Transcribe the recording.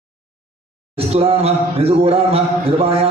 నిస్తులా నమః నిజగోరా నమః నిర్మాయ.